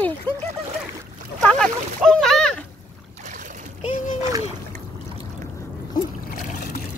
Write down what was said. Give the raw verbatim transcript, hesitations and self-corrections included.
Pangan mo. Oo nga. Eh, eh, eh.